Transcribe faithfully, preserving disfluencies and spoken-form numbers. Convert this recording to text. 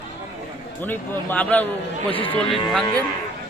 উনি আমরা পঁচিশ চল্লিশ ভাঙেন।